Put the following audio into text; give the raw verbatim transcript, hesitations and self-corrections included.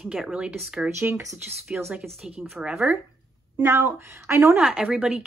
Can get really discouraging because it just feels like it's taking forever. Now, I know not everybody